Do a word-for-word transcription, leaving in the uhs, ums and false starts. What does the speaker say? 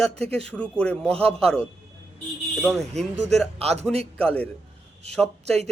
থেকে শুরু করে মহাভারত এবং হিন্দুদের আধুনিক কালের সবচাইতে।